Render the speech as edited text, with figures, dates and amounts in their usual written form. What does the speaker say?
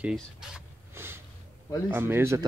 Que isso? Olha isso, A mesa tá.